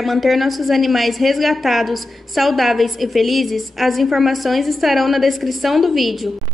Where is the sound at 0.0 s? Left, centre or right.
Centre.